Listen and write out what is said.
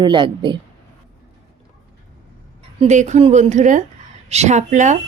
লাগবে। দেখুন বন্ধুরা, শাপলা।